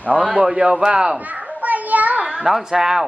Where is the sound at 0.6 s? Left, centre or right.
Right.